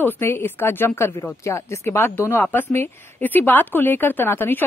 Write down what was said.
उसने इसका जमकर विरोध किया, जिसके बाद दोनों आपस में इसी बात को लेकर तनातनी।